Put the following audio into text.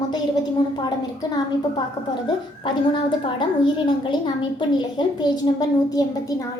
மொத்தம் 23 பாடம் இருக்குது. நாம் இப்போ பார்க்க போகிறது 13வது பாடம், உயிரினங்களின் அமைப்பு நிலைகள், பேஜ் நம்பர் 184.